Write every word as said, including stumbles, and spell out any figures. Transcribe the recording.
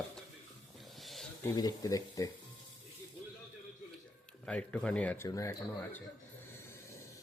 TV দেখতে দেখতে। আর একটুখানি আছে, ওনার এখনো আছে।